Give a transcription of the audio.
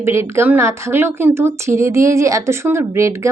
Bread গাম না থাকলেও কিন্তু চিড়ে দিয়ে যে এত সুন্দর ব্রেড গাম।